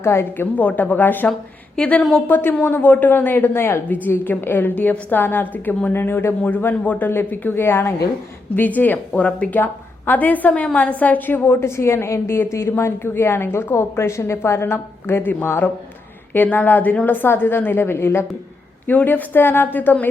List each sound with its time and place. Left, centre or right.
0.0 s a woman's voice: left
0.5 s speech: left
1.7 s a woman's voice: centre
2.2 s a woman's voice: left
3.6 s a woman's voice: left
4.0 s a woman's voice: left
8.5 s a woman's voice: left
18.9 s a woman's voice: left